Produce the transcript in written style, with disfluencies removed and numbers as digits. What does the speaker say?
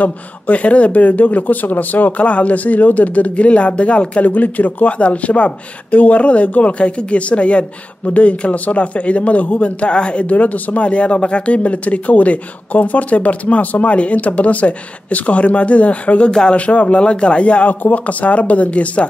Oo xerada Baledogle ku sugan, isagoo kala hadlay sidii loo dardargelin lahaa dagaalka lagula jiro kooxda Al-Shabaab ee weerarada ee gobolka ay ka geysanayaan. Muddooyinka lasoo dhaafay, ciidamada hubanta ah ee dowladda Soomaaliya ee dhaqdhaqaaqyo militari ka waday koonfurta ee bartamaha Soomaaliya. Inta badanse iska horimaadyada xoogaga Al-Shabaab lala gala ayaa ah kuwo khasaaro badan geysta.